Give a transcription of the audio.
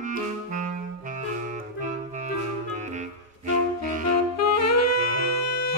(no speech)